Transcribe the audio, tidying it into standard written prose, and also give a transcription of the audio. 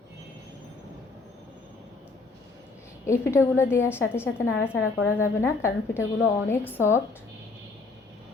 এই পিঠাগুলো দেওয়ার সাথে সাথে নাড়াচাড়া করা যাবে না, কারণ পিঠাগুলো অনেক সফট।